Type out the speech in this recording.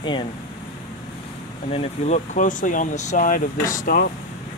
in. And then if you look closely on the side of this stop,